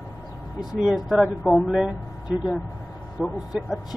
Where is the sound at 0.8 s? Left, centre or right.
Centre.